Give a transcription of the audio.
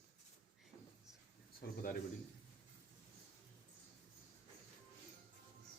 ಸ್ವಲ್ಪ ದಾರಿ ಬಿಡಿ.